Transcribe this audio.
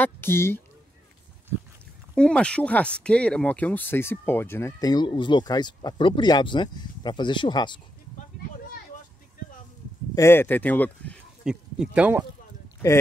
Aqui, uma churrasqueira, bom, aqui eu não sei se pode, né? Tem os locais apropriados, né? Para fazer churrasco. É, tem o local. Então,